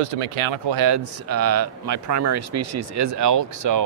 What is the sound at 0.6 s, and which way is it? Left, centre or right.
Speech, right.